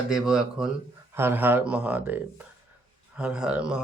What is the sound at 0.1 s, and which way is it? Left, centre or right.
Speech, centre.